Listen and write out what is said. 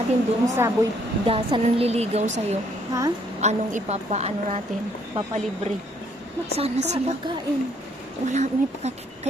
Natin doon sa boy, sa nanliligaw sa'yo. Ha? Anong ipapa, ano natin? Papalibre. Sana sila. Pagkain. Wala, may.